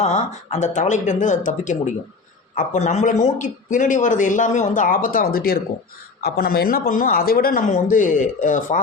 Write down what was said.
அந்த தவளைக்கிட்டேருந்து தப்பிக்க முடியும். அப்போ நம்மளை நோக்கி பின்னாடி வர்றது எல்லாமே வந்து ஆபத்தாக வந்துகிட்டே இருக்கும். அப்போ நம்ம என்ன பண்ணணும்? அதை விட நம்ம வந்து.